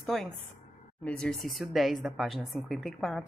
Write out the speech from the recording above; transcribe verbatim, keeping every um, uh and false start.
Questões. No exercício dez da página cinquenta e quatro,